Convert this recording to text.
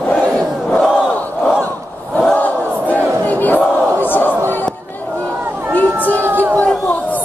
Радості, оптимізму, величезної енергії і тільки перемог.